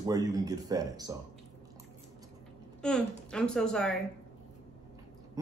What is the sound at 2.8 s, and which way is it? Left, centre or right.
Speech, centre.